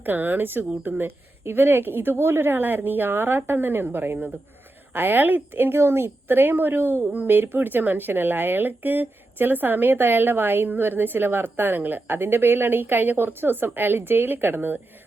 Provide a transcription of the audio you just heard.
കാണിച്ചു കൂട്ടുന്നത്? ഇവനെ ഇതുപോലൊരാളായിരുന്നു ഈ ആറാട്ടണ്ണൻ എന്ന് പറയുന്നത്. അയാൾ എനിക്ക് തോന്നുന്നു ഇത്രയും ഒരു മെരുപ്പ് പിടിച്ച മനുഷ്യനല്ല. അയാൾക്ക് ചില സമയത്ത് അയാളുടെ വായിൽ നിന്ന് വരുന്ന ചില വർത്താനങ്ങൾ, അതിന്റെ പേരിലാണ് ഈ കഴിഞ്ഞ കുറച്ച് ദിവസം അയാൾ ജയിലിൽ കിടന്നത്.